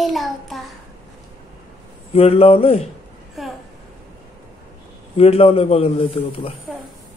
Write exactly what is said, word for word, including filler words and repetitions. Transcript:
लावता. वेड लावलंय? हं. वेड लावलंय बघायला जायचं का तुला? हं.